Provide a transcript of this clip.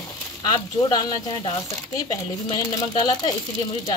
आप जो डालना चाहें डाल सकते हैं। पहले भी मैंने नमक डाला था, इसीलिए मुझे।